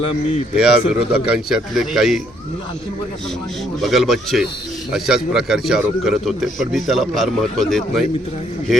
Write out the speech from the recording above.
या विरोधकांच्यातले काही बगलबच्चे अशाच प्रकारचे आरोप करत होते, पण मी त्याला फार महत्त्व देत नाही. हे.